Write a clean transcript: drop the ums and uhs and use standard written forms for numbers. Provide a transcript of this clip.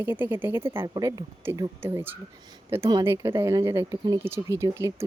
খেতে খেতে খেতে তারপরে ঢুকতে ঢুকতে হয়েছিল। তো তোমাদেরকেও তাই জন্য যে একটুখানি কিছু ভিডিও ক্লিপ।